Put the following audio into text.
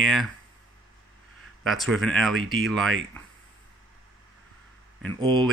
That's with an LED light. And all